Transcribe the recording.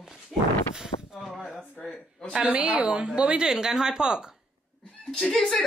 Yeah. Oh, right, that's great. Well, A meal. What are we doing? Going Hyde Park? She keeps saying.